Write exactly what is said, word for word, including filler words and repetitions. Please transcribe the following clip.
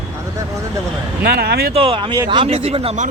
না না, আমি তো আমি একদিন দিছি। আপনি দিবেন না।